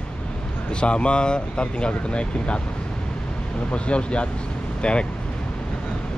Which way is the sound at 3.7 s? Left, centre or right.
Left.